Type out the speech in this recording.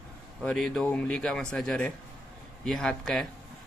और ये दो उंगली का मसाजर है, ये हाथ का है।